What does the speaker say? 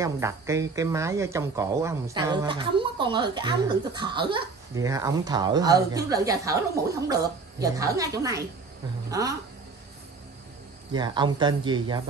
Ông đặt cái máy ở trong cổ ông sao hả? Cái ống á con ơi, cái ống đừng cho thở á. Dạ, ống thở. Ừ, chứ giờ thở lỗ mũi không được, giờ thở ngay chỗ này. Đó. Dạ, ông tên gì vậy?